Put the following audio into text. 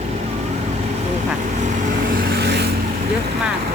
ดูค่ะ เยอะมาก